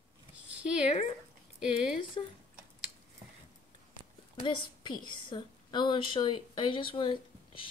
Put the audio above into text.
Here is this piece. I want to show you, I just want to